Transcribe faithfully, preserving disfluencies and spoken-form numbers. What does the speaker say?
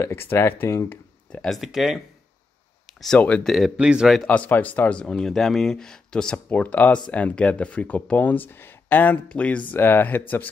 Extracting the S D K. So uh, please rate us five stars on Udemy to support us and get the free coupons. And please uh, hit subscribe.